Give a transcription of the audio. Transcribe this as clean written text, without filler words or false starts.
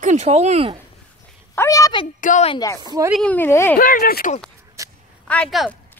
Controlling it. Hurry up and go in there. Floating in midair. Alright, go.